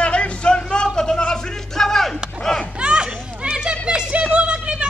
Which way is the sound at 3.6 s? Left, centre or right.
Centre.